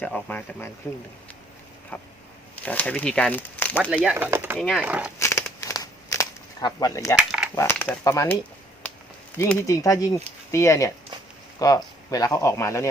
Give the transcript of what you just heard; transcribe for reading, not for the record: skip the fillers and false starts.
จะออกมาประมาณครึ่งหนึ่ง ครับ ก็ใช้วิธีการวัดระยะก่อนง่ายๆ ครับวัดระยะว่าจะประมาณนี้ ยิ่งที่จริงถ้ายิ่งเตี้ยเนี่ย ก็เวลาเขาออกมาแล้วเนี่ย